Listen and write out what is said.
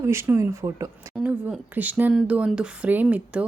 ವಿಷ್ಣುವಿನ ಫೋಟೋ. ನಾನು ಕೃಷ್ಣಂದು ಒಂದು ಫ್ರೇಮ್ ಇತ್ತು.